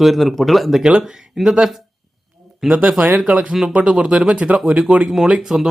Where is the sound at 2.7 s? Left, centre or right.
Right.